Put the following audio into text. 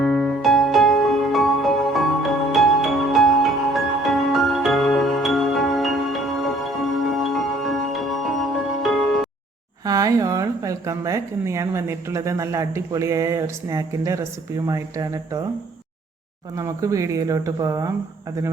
Hi all, welcome back. ഇന്ന് ഞാൻ വന്നിട്ടുള്ളത് നല്ല അടിപൊളിയായ ഒരു സ്നാക്കിന്റെ റെസിപ്പിയുമായിട്ടാണ് കേട്ടോ. അപ്പോൾ നമുക്ക് വീഡിയോയിലോട്ട് പോകാം. അതിന്